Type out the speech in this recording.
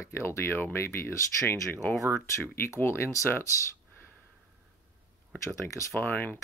LDO maybe is changing over to equal insets, which I think is fine.